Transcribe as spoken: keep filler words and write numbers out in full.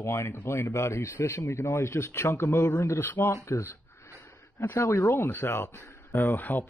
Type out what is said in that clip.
Whine and complain about who's fishing, we can always just chunk them over into the swamp, because that's how we roll in the South. Oh, how